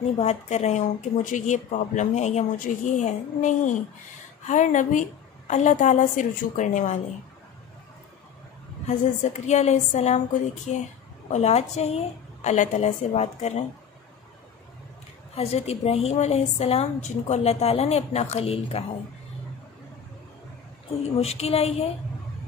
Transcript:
बात कर रहे हों कि मुझे ये प्रॉब्लम है या मुझे ये है, नहीं, हर नबी अल्लाह ताला से रुजू करने वाले हैं। हज़रत ज़करिया अलैहिस्सलाम को देखिए, औलाद चाहिए, अल्लाह ताला से बात कर रहे हैं। हज़रत इब्राहीम अलैहिस्सलाम जिनको अल्लाह ताला ने अपना खलील कहा है, कोई मुश्किल आई है।